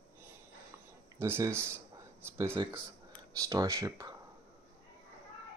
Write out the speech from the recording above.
This is SpaceX Starship.